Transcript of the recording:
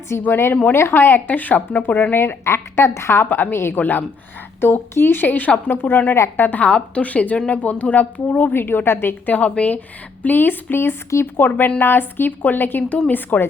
জীবনের মনে হয় একটা স্বপ্ন পূরণের একটা ধাপ আমি এগোলাম। তো কি সেই স্বপ্ন পূরণের একটা ধাপ, তো সেজন্য বন্ধুরা পুরো ভিডিওটা দেখতে হবে। Please please skip করবেন না, স্কিপ করলে কিন্তু মিস করে।